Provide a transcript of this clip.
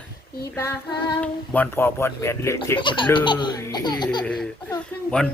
พี่บ่าว บอลพอบอลแมนเละเทะหมดเลย บอล